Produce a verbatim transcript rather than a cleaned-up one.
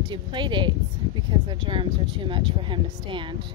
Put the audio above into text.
Do play dates because the germs are too much for him to stand.